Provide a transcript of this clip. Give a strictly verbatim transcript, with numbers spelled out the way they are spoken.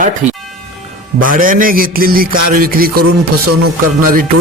भाड्याने घेतलेली कार विक्री करून फसवणूक करणारी टोळी.